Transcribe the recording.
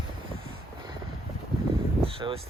Ще ось.